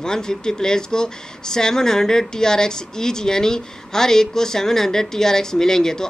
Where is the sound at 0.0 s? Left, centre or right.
Left.